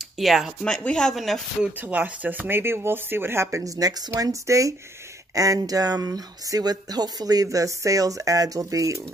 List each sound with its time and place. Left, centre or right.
0.2 s speech: centre
0.7 s speech: centre
1.1 s speech: centre
1.8 s speech: right
3.6 s speech: right